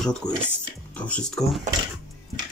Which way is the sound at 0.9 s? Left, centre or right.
Centre.